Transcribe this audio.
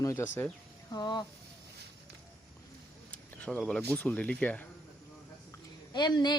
হইতাছে। হ। সকালবেলা গোসল দিলি কে? এমনি।